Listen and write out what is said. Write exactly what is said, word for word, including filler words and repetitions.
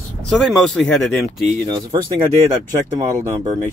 So they mostly had it empty. You know, the first thing I did, I checked the model number, made